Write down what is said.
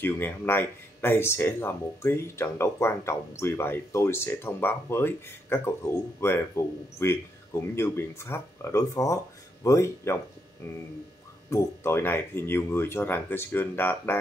Chiều ngày hôm nay, đây sẽ là một cái trận đấu quan trọng, vì vậy tôi sẽ thông báo với các cầu thủ về vụ việc cũng như biện pháp đối phó với dòng buộc tội này. Thì nhiều người cho rằng Ter Stegen đang.